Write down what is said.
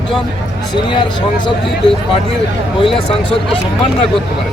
একজন সিনিয়র সংসদ পার্টির মহিলা সাংসদকে সম্মান না করতে পারে।